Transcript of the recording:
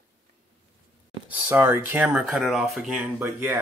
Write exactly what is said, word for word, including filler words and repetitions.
Sorry, camera cut it off again, but yeah.